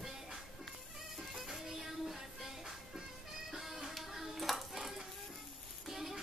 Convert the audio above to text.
Baby, I'm worth it. Uh-huh, I'm worth it.